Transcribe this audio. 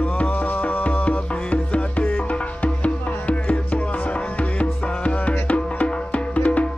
Love is a thing. It's one inside.